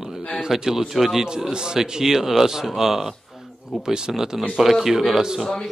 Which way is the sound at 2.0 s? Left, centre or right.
Centre.